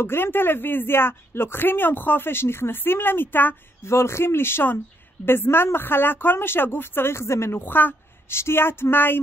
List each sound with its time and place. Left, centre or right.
0.0 s speech: left
3.9 s speech: left